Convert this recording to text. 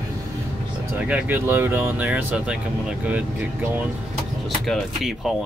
But I got a good load on there, so I think I'm gonna go ahead and get going. Just gotta keep hauling.